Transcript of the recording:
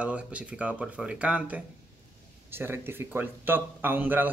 Especificado por el fabricante. Se rectificó el top a un grado.